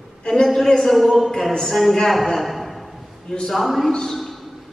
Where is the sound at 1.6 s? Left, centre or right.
Centre.